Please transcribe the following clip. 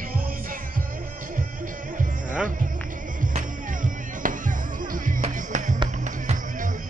Ja.